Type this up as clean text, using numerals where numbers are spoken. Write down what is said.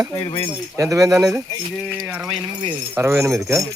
ఇది పోయింది. ఎంత పోయింది అనేది? ఇది 68. 68కా?